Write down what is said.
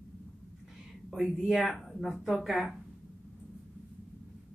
Hoy día nos toca.